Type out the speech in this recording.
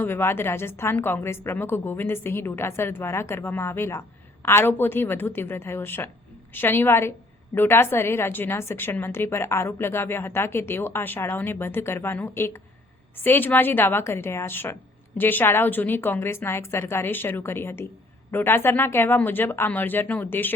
વિવાદ રાજસ્થાન કોંગ્રેસ પ્રમુખ ગોવિંદસિંહ ડોટાસર દ્વારા કરવામાં આવેલા આરોપોથી વધુ તીવ્ર થયો છે. શનિવારે ડોટાસરે રાજ્યના શિક્ષણ મંત્રી પર આરોપ લગાવ્યા હતા કે તેઓ આ શાળાઓને બંધ કરવાનું એક સેજમાજી દાવા કરી રહ્યા છે, જે શાળાઓ જૂની કોંગ્રેસ નાયક સરકારે શરૂ કરી હતી. ડોટાસરના કહેવા મુજબ, આ મર્જરનો ઉદ્દેશ્ય